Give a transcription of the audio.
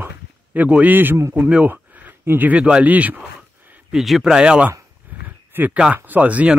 egoísmo, com o meu individualismo, pedi para ela ficar sozinha.